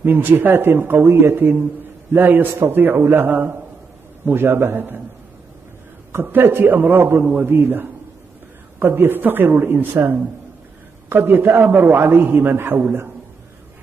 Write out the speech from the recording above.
من جهات قوية لا يستطيع لها مجابهة. قد تأتي أمراض وبيلة، قد يفتقر الإنسان، قد يتآمر عليه من حوله.